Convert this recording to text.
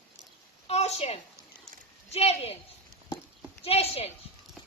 8, 9, 10.